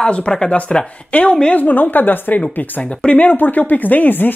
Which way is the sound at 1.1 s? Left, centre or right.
Left.